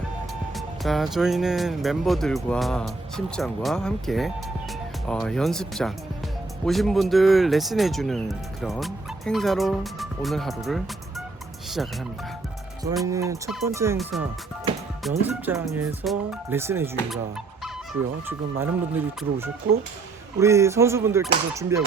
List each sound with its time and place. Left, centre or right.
0.5 s speech: centre
13.0 s speech: centre
18.3 s a sound: centre